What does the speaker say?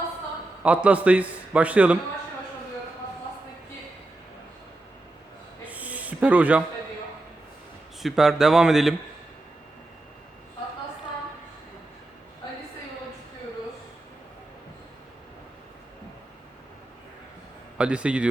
Atlas'tayız. Başlayalım. Yavaş yavaş alıyorum. Atlas'taki Süper hocam. Gösteriyor. Süper. Devam edelim. Atlas'tan Alice'e yola çıkıyoruz. Alice'e gidiyoruz.